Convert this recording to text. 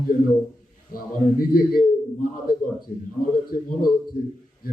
যেন মানে নিজেকে মানাতে পারছি না। আমার কাছে মনে হচ্ছে যে।